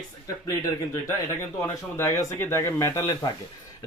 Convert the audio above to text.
একটা প্লেটের কিন্তু এটা কিন্তু অনেক সময় দেখা গেছে কি দেখে মেটালের থাকে।